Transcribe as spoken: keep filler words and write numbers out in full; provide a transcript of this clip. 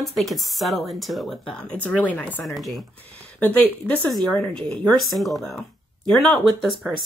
They could settle into it with them. It's really nice energy. But they, this is your energy. You're single though. You're not with this person.